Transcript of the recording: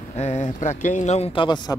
Para quem não estava sabendo,